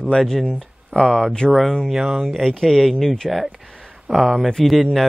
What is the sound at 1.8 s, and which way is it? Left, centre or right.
Speech, centre.